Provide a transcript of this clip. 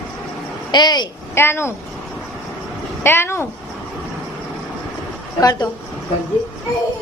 એ આનું, એ આનું કરતો. કરજે.